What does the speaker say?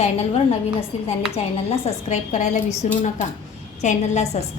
चॅनलवर नवीन असतील त्यांनी चॅनलला सबस्क्राईब करायला विसरू नका. चॅनलला सबस्क्राईब.